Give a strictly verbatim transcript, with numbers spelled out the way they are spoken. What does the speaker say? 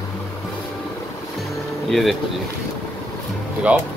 ये देखो जी, दिखाओ।